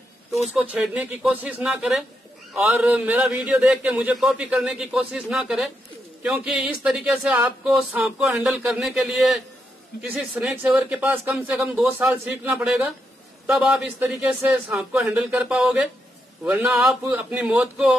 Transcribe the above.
तो उसको छेड़ने की कोशिश ना करें और मेरा वीडियो देख के मुझे कॉपी करने की कोशिश ना करें, क्योंकि इस तरीके से आपको सांप को हैंडल करने के लिए किसी स्नेक सेवर के पास कम से कम 2 साल सीखना पड़ेगा, तब आप इस तरीके से सांप को हैंडल कर पाओगे, वरना आप अपनी मौत को।